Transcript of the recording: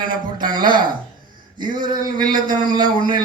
போட்டாங்களா? இவர் வில்லத்தனம்லாம் ஒன்றும்.